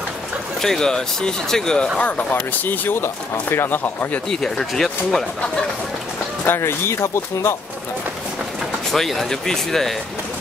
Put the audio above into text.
这个二的话是新修的啊，非常的好，而且地铁是直接通过来的。但是一它不通道，所以呢就必须得。